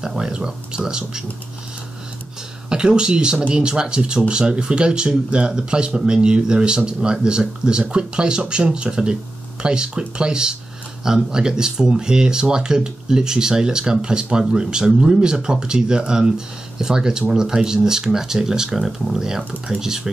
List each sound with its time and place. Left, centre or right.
0.0 s speech: centre
2.7 s speech: centre